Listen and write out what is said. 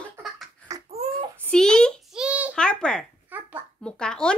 Ako. Si Harper. Harper. Mukaon.